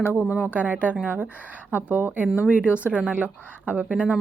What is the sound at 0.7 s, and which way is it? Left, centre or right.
Speech, right.